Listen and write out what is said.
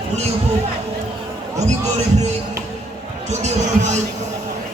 উনিও খুব অভিজ্ঞ রেফারি, যদিও বড় ভাই।